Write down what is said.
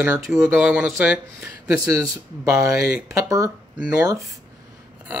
Or two ago, I want to say. This is by Pepper North.